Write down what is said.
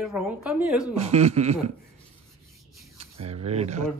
Ronca mesmo. É verdade.